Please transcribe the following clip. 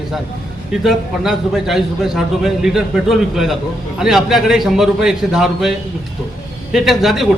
इथं 50 रुपये, 40 रुपये, 60 रुपये लिटर पेट्रोल विकला जातो आणि आपल्याकडे 100 रुपये, 110 रुपये विकतो. हे टॅक्स जाते कुठे?